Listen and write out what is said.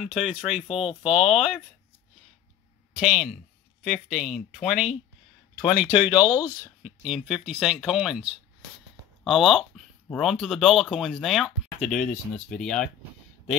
2, 3, 4, 5, 10, 15, 20, $22 in 50 cent coins. Oh well, we're on to the dollar coins now. I have to do this in this video.